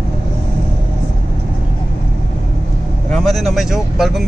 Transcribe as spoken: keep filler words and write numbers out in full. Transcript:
Ramade namai jok balbang.